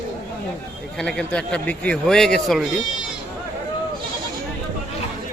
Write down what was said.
এখানে কিন্তু একটা বিক্রি হয়ে গেছে অলরেডি।